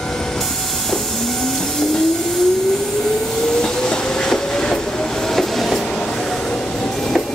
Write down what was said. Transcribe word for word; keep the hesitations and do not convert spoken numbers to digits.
(no speech)